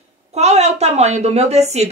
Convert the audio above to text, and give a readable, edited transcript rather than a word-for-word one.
Qual é o tamanho do meu tecido?